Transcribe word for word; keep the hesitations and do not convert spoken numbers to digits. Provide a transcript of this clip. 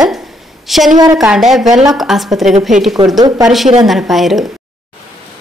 ಶನಿವಾರ ಕಾಂಡೆ ವೆನ್ಲಾಕ್ ಆಸ್ಪತ್ರೆಗೆ ಭೇಟಿ ಕೊಡ್ದು ಪರಿಶೀಲನೆ ನಡೆಪಾಯರು.